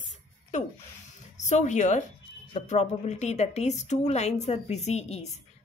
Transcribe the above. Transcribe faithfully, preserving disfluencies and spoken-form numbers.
two. So here the probability that is two lines are busy is.